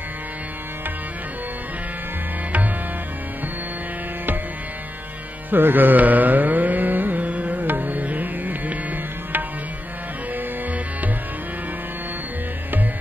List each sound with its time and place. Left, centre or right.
5.5 s carnatic music: right
10.3 s music: right